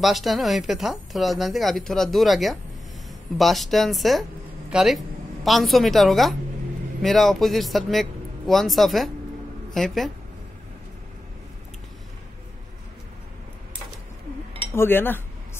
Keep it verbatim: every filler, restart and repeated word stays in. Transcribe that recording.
Bus stand है वहीं पे था, थोड़ा नजदीक, अभी थोड़ा दूर आ गया। बस स्टैंड से करीब पाँच सौ मीटर होगा। मेरा अपोजिट साइड में एक वन शॉप है, वहीं पे हो गया ना।